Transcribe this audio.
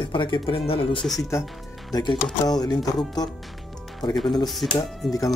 Es para que prenda la lucecita de aquel costado del interruptor, para que prenda la lucecita indicando.